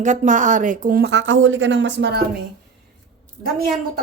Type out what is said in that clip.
Hanggat maaari, kung makakahuli ka ng mas marami, damihan mo.